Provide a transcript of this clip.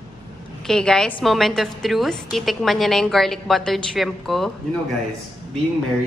Okay guys, moment of truth. Titikman niya na yung garlic buttered shrimp ko. You know guys, being married